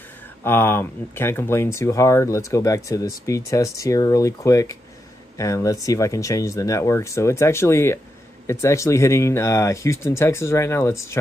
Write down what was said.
Can't complain too hard. Let's go back to the speed test here really quick, and let's see if I can change the network. So it's actually hitting Houston, Texas right now. Let's try.